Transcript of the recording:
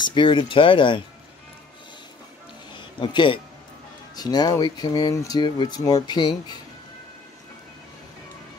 Spirit of tie-dye. Okay, so now we come into it with some more pink.